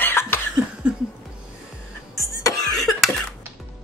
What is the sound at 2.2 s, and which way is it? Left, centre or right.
Music, left.